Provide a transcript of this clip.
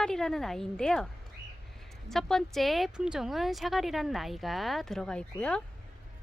샤갈이라는 아이인데요. 첫 번째 품종은 샤갈이라는 아이가 들어가 있고요.